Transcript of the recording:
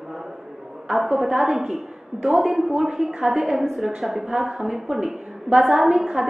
आपको बता दें कि 2 दिन पूर्व ही खाद्य एवं सुरक्षा विभाग हमीरपुर ने बाजार में खाद्य